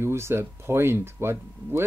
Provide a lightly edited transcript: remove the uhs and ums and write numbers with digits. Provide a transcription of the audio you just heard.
Use a point. Where